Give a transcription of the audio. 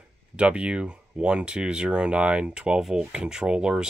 W1209 12 volt controllers.